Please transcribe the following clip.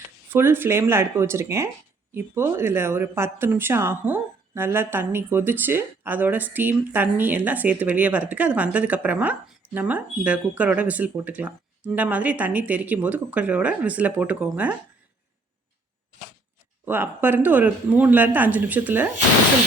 Full ஃப்ளேமில் அடுப்பு வச்சுருக்கேன். இப்போது இதில் ஒரு 10 நிமிஷம் ஆகும். நல்லா தண்ணி கொதித்து அதோட ஸ்டீம் தண்ணி எல்லாம் சேர்த்து வெளியே வரதுக்கு. அது வந்ததுக்கப்புறமா நம்ம இந்த குக்கரோட விசில் போட்டுக்கலாம். இந்த மாதிரி தண்ணி தெறிக்கும் போது குக்கரோட விசிலை போட்டுக்கோங்க. அப்போ இருந்து ஒரு 3லேருந்து 5 நிமிஷத்தில் விசில்.